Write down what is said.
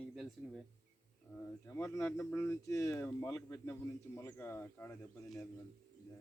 మీకు తెలిసినవి. టమాటా నాటినప్పటి నుంచి మొలక పెట్టినప్పటి నుంచి మొలక కాడ దెబ్బతినేది.